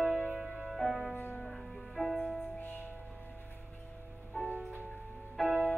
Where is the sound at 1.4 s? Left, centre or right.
Centre.